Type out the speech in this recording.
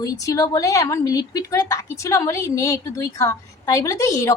দই ছিল বলে এমন মিলিটপিট করে তাকিয়েছিলাম, বলে নে একটু দই খা, তাই বলে তুই এরকম।